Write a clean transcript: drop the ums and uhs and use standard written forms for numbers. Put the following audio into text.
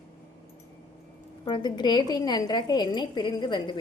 இப்பொழுது கிரேவி நன்றாக எண்ணெய் பிரிந்து வந்து.